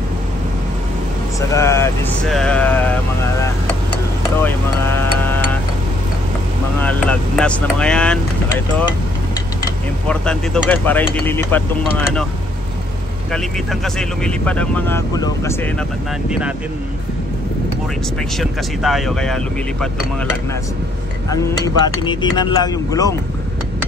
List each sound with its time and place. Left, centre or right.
1.5 s speech: centre
4.4 s speech: centre
6.8 s speech: centre
10.0 s speech: centre
13.3 s speech: centre
16.3 s speech: centre
18.4 s speech: centre
21.8 s speech: centre